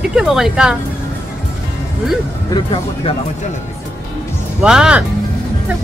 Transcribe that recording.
이렇게 먹으니까 이렇게 하고 제가 나머지 잘라드릴게요. 와.